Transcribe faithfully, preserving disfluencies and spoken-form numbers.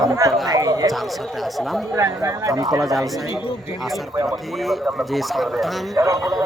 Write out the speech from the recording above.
আমতলা জালসাতে আসলাম। আমতলা জালসায় আসার পথে যে সাবধান।